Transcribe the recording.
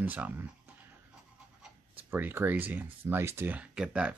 Something. It's pretty crazy. It's nice to get that.